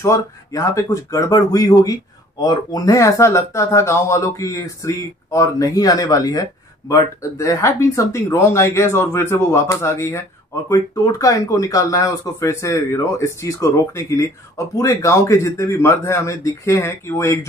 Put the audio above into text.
और यहाँ पे कुछ गड़बड़ हुई होगी और उन्हें ऐसा लगता था गांव वालों की स्त्री और नहीं आने वाली है, but there had been something wrong I guess, और फिर से वो वापस आ गई है और कोई टोटका इनको निकालना है उसको फिर से इस चीज को रोकने के लिए। और पूरे गांव के जितने भी मर्द हैं हमें दिखे हैं कि वो।